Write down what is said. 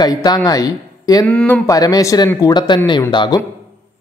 കൈത്താങ്ങായി എന്നും പരമേശ്വരൻ കൂടെ തന്നെയുണ്ടാകും.